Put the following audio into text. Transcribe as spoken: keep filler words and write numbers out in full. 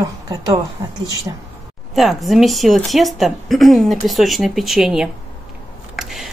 Готово, отлично. Так, замесила тесто на песочное печенье.